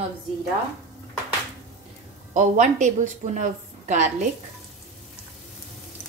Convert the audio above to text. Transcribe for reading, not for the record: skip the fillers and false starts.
Of zeera और 1 tablespoon of garlic.